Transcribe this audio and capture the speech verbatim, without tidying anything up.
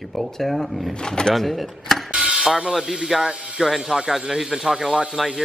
Your bolts out and done. That's it. All right, I'm gonna let B B guy go ahead and talk, guys. I know he's been talking a lot tonight here.